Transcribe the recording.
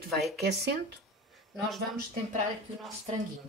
Vai aquecendo, nós vamos temperar aqui o nosso franguinho.